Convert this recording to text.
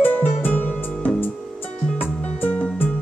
(no speech)